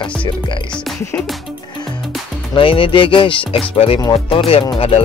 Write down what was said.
Kasir guys. Nah ini dia guys, eksperi motor yang ada.